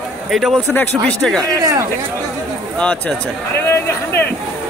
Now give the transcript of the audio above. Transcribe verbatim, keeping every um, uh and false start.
এইটা বলছেন একশো বিশ টাকা। আচ্ছা আচ্ছা।